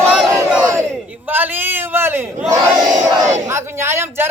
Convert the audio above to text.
ఇవ్వాలి, ఇవ్వాలి. మాకు న్యాయం.